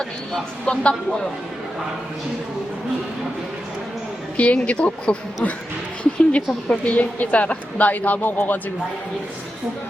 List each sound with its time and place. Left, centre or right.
0.6 s speech: centre
4.4 s a woman's voice: left